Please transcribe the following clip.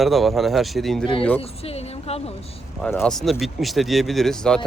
De var. Hani her şeyde indirim yok. Neredeyse hiçbir şeyde indirim kalmamış. Hani aslında bitmiş de diyebiliriz. Zaten.